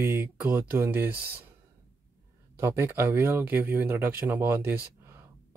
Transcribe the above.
We go to this topic, I will give you introduction about this.